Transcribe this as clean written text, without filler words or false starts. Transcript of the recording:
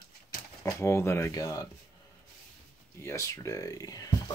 A haul that I got yesterday.